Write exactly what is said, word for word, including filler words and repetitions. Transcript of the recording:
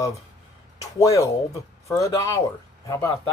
Of twelve for a dollar. How about that?